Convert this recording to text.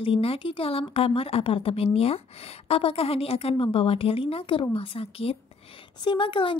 Delina di dalam kamar apartemennya. Apakah Hani akan membawa Delina ke rumah sakit? Simak kelanjutan.